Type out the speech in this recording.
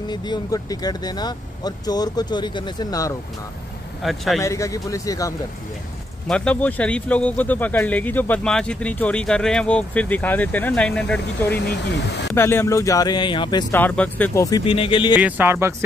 नहीं दी उनको टिकट देना और चोर को चोरी करने से ना रोकना। अच्छा, अमेरिका की पुलिस ये काम करती है। मतलब वो शरीफ लोगों को तो पकड़ लेगी, जो बदमाश इतनी चोरी कर रहे हैं वो फिर दिखा देते हैं ना 900 की चोरी नहीं की। पहले हम लोग जा रहे हैं यहाँ पे स्टारबक्स पे कॉफी पीने के लिए। ये स्टारबक्स से।